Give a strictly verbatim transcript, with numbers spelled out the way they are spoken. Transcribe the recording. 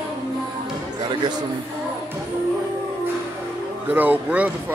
Gotta get some good old grub before.